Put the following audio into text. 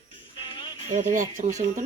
এবার দেবো 1 চামচের মতন।